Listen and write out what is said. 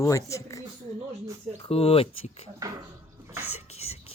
Котик. Принесу ножницы. Котик. Кися, кися.